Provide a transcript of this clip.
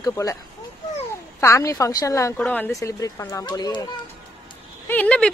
இருக்கு போல. ஃபேமிலி ஃபங்க்ஷன்லாம் கூட வந்து செலிப்ரேட் பண்ணலாம் போலயே. என்ன பேபி?